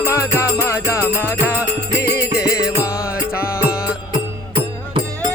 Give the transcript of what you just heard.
माझा माझा माझा मी देवाचा.